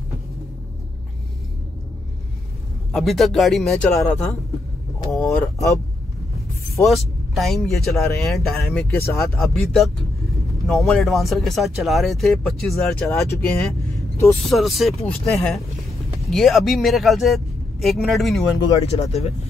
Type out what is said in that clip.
अभी तक गाड़ी मैं चला रहा था और अब फर्स्ट टाइम ये चला रहे हैं डायनामिक के साथ। अभी तक नॉर्मल एडवांसर के साथ चला रहे थे, 25,000 चला चुके हैं। तो सर से पूछते हैं, ये अभी मेरे ख्याल से 1 मिनट भी नहीं हुआ इनको गाड़ी चलाते हुए।